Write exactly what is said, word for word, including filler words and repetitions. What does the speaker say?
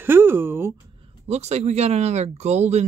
Two. Looks like we got another golden.